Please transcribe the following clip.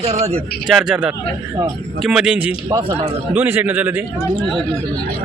चार चार दात. किंमत यांची? 65,000. दोन्ही साईडनं चालत ते. दोन्ही साईडने.